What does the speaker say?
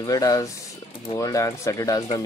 It as world and set it as the.